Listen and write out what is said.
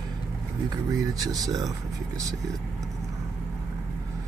If you can read it yourself, if you can see it.